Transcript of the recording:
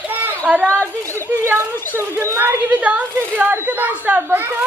Arazi jipi yalnız çılgınlar gibi dans ediyor arkadaşlar. Bakın.